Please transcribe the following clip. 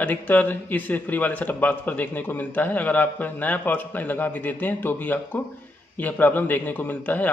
अधिकतर इस फ्री वाले सेटअप बॉक्स पर देखने को मिलता है। अगर आप नया पावर सप्लाई लगा भी देते हैं तो भी आपको यह प्रॉब्लम देखने को मिलता है।